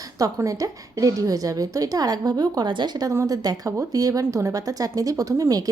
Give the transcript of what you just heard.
তখন এটা রেডি হয়ে যাবে। তো এটা আরেকভাবেও করা যায়, সেটা তোমাদের দেখাবো। দিয়ে এবার ধনেপাতা চাটনি দিয়ে প্রথমে মেখে।